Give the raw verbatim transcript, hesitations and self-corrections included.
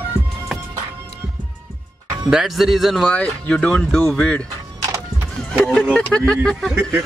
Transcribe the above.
That's the reason why you don't do weed. Power of weed.